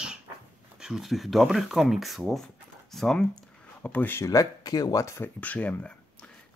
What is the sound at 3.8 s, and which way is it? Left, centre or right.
Speech, left.